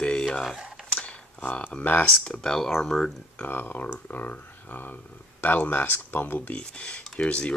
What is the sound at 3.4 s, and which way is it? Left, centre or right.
Speech, left.